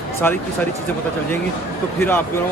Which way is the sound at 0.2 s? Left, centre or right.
Centre.